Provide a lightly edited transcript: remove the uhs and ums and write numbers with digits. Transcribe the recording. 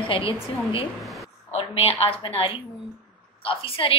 खैरियत से होंगे। और मैं आज बना रही हूँ काफ़ी सारे।